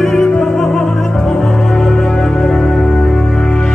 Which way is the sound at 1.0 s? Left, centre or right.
Centre.